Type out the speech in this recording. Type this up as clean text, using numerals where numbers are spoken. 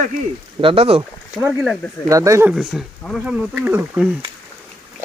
কি গাড্ডা তো। তোমার কি লাগতেছে? গাড্ডাই লাগতেছে। আমরা সব নতুন লোক।